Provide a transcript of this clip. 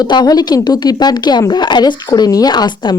তাহলে কিন্তু কৃপানকে আমরা অ্যারেস্ট করে নিয়ে আসতাম।